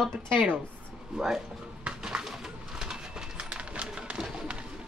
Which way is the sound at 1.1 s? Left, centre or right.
Centre.